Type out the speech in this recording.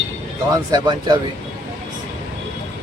चव्हाण साहेबांच्या.